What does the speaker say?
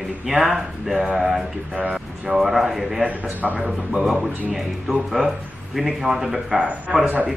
Kliniknya dan kita musyawarah, akhirnya kita sepakat untuk bawa kucingnya itu ke klinik hewan terdekat. Pada saat